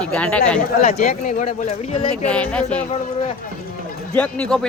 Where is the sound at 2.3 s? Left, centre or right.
Centre.